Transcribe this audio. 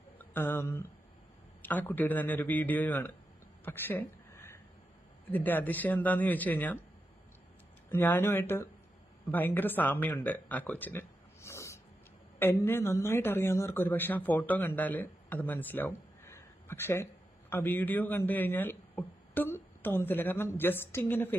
ആ കുട്ടിയുടെ തന്നെ ഒരു വീഡിയോയുമാണ്. പക്ഷേ ഇതിന്റെ അതിശയം എന്താണെന്ന് ചോദിച്ചു കഴിഞ്ഞാൽ, ഞാനുമായിട്ട് ഭയങ്കര സാമ്യമുണ്ട് ആ കൊച്ചിന്. എന്നെ നന്നായിട്ട് അറിയാവുന്നവർക്ക് ഒരു പക്ഷെ ആ ഫോട്ടോ കണ്ടാൽ അത് മനസ്സിലാവും. പക്ഷേ ആ വീഡിയോ കണ്ടു കഴിഞ്ഞാൽ ഒട്ടും തോന്നത്തില്ല. കാരണം ജസ്റ്റ് ഇങ്ങനെ.